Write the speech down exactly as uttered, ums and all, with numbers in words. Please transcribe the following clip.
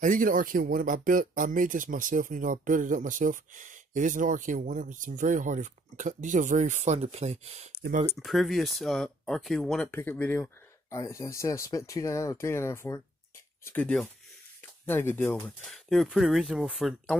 I did get an arcade one up. I built, I made this myself, you know, I built it up myself. It is an arcade one up. It's very hard to cut. These are very fun to play. In my previous uh, arcade one up pickup video, I, I said I spent two ninety-nine or three ninety-nine for it. It's a good deal. Not a good deal, but they were pretty reasonable for. I